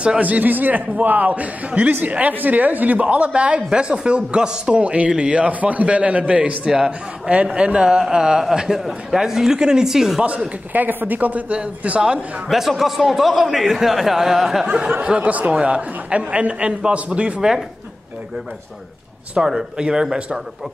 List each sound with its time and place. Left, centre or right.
0.2 s a man's voice: right; by 10.2 s centre
10.2 s a man's voice: right
12.4 s speech: centre
15.0 s a man's voice: right
17.4 s a man's voice: centre
19.3 s a man's voice: centre